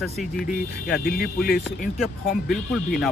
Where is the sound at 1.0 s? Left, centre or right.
Left.